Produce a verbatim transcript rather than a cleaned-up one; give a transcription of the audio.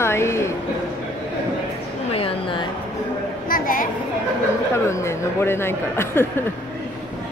いい。今やんない。なんで？多分ね、登れないから。